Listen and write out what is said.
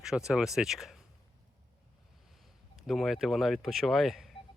Якщо це лисичка. Думаєте, вона відпочиває?